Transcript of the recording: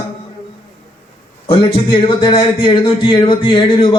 1,77,777 രൂപ.